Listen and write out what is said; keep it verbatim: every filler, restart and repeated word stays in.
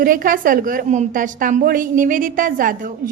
Surekha Salgar, Mumtaz Tamboli, Nivedita Jadhav.